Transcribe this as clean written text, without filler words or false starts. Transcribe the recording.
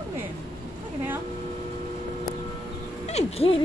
Look at him. Look at him. Hey, kitty.